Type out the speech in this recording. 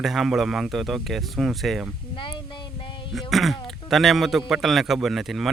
સાંભળવા માંગતો હતો કે શું છે એમ. નહીં નહીં નહીં, એવું કાંઈ હતું જ તને એમ હતું કે નહીં. પટેલને ખબર નથી ને મને.